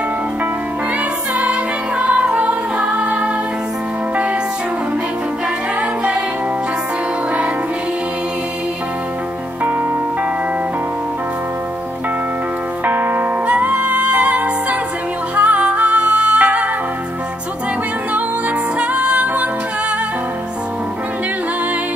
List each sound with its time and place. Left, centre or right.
1.4 s music: right
12.8 s music: right
13.5 s music: right
18.8 s music: right